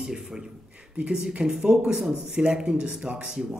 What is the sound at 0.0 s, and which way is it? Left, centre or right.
A man's voice, centre.